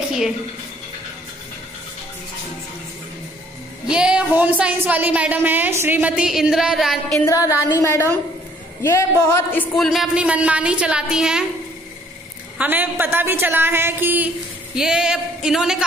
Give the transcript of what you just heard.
देखिए, ये home science वाली मैडम है, श्रीमती इंदिरा रानी मैडम। ये बहुत स्कूल में अपनी मनमानी चलाती हैं। हमें पता भी चला है कि ये इन्होंने।